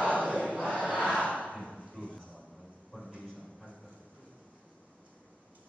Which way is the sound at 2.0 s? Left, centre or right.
Left.